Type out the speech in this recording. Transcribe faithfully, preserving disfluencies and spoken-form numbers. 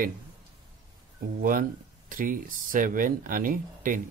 One three seven आणि ten.